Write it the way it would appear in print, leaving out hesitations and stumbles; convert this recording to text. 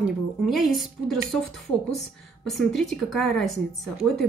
У меня есть пудра Soft Focus. Посмотрите, какая разница. У этой